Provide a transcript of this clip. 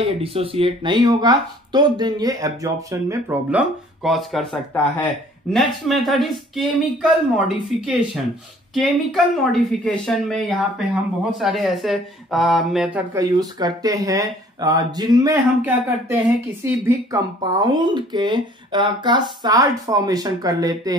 ये डिसोसिएट नहीं होगा, तो then ये एब्जॉर्प्शन में प्रॉब्लम कॉज कर सकता है। Next method is chemical modification. Chemical modification में यहाँ पे हम बहुत सारे ऐसे मेथड का यूज करते हैं जिनमें हम क्या करते हैं, किसी भी कंपाउंड के का साल्ट फॉर्मेशन कर लेते।